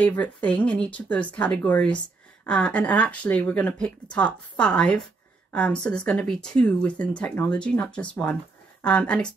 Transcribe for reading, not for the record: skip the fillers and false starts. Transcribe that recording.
Favorite thing in each of those categories. And actually, we're going to pick the top five. So there's going to be two within technology, not just one. And